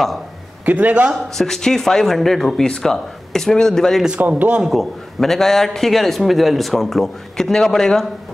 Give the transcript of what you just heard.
कितने का? 6500 रुपीज का। इसमें भी तो दिवाली डिस्काउंट दो हमको। मैंने कहा यार ठीक है, इसमें भी दिवाली डिस्काउंट लो। कितने का पड़ेगा?